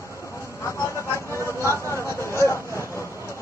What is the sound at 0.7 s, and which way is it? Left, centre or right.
Speech, left.